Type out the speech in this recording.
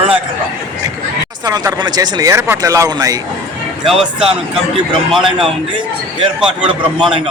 దేవస్థానం తరపున చేసిన ఏర్పాట్లు ఎలా ఉన్నాయి? దేవస్థానం కమిటీ బ్రహ్మాండంగా ఉంది, ఏర్పాటు కూడా బ్రహ్మాండంగా.